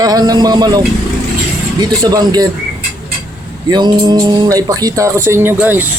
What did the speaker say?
Ng mga manok dito sa Bangued. Yung naipakita ko sa inyo guys.